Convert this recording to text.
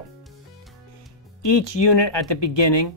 Each unit at the beginning